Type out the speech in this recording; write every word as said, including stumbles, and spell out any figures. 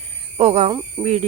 പോകാം. വീഡിയോ.